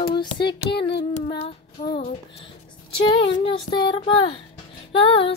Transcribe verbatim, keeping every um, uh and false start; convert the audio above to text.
Was sinking in my home. Change your state of mind. Lost.